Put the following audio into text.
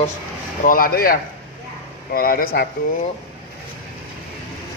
Rolade ya? Rolade satu.